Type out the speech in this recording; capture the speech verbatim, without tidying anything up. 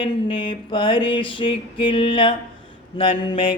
എന്നെ പരീക്ഷിക്കില്ല. നന്മ.